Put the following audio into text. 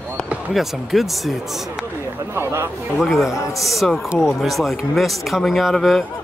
We got some good seats. Oh, look at that, it's so cool. And there's like mist coming out of it.